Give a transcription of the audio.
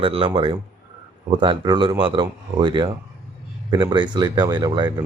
എല്ലാം പറയും. അപ്പോൾ താല്പര്യമുള്ളവർ മാത്രം വരിക. പിന്നെ ബ്രേസ്ലെറ്റ് അവൈലബിൾ ആയിട്ടുണ്ട്.